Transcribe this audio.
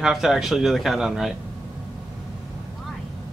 Have to actually do the countdown, right? Why?